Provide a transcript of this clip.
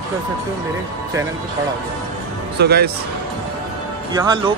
कर सकते हो, मेरे चैनल पे पड़ा हुआ। सो गाइस यहाँ लोग।